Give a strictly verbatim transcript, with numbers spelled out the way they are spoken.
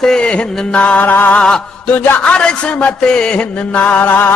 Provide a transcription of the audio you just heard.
هن نعرا، تنهنجا عرش مٿي هن نعرا.